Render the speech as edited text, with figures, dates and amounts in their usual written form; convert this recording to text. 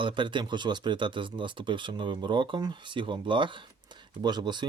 Але перед тим хочу вас привітати з наступившим новим роком. Всіх вам благ і Боже благословення.